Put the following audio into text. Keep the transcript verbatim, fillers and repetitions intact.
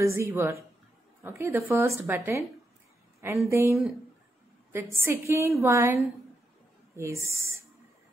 Receiver. Okay, the first button, and then the second one is.